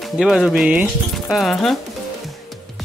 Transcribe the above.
Di ba, Ruby? Aha.